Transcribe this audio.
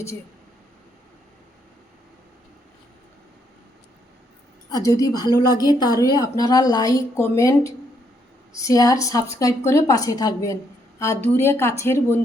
আর যদি ভালো লাগে তাহলে আপনারা like, comment, share, subscribe করে পাশে থাকবেন। আর দূরে কাছের বন্ধু।